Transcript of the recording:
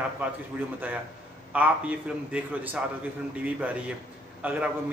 आपको आज की इस वीडियो में बताया। आप ये फिल्म देख लो, जैसे आज की फिल्म टीवी पे आ रही है, अगर आपको।